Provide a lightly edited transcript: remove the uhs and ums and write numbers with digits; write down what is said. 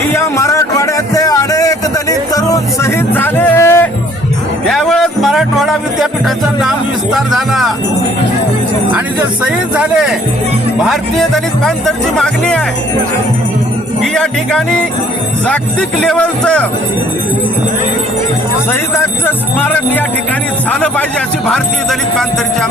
या मराठवाड्यातले अनेक दलित तरुण शहीद झाले, त्यावेळेस मराठवाडा विद्यापीठाचा नाम विस्तार झाला आणि जे शहीद झाले, भारतीय दलित पॅंथरची मागणी आहे की या ठिकाणी जागतिक लेवलचं शहीदांचं स्मारक या ठिकाणी झालं पाहिजे, अशी भारतीय दलित पॅंथरची.